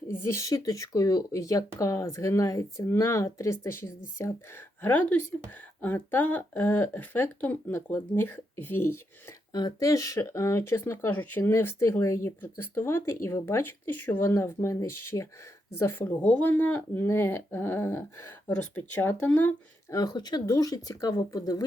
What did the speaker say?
Зі щіточкою, яка згинається на 360 градусів, та ефектом накладних вій. Теж, чесно кажучи, не встигла її протестувати, і ви бачите, що вона в мене ще зафольгована, не розпечатана. Хоча дуже цікаво подивитися.